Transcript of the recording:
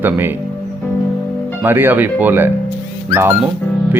மரியாவை போல நாமும்.